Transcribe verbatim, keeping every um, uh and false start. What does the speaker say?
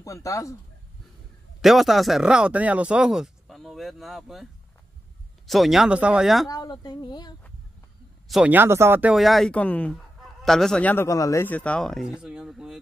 Un cuentazo. Teo estaba cerrado, tenía los ojos. Para no ver nada, pues. Soñando estaba ya. Cerrado lo tenía. Soñando estaba Teo ya ahí con... Tal vez soñando con la Lacey estaba ahí. Sí, soñando con ella.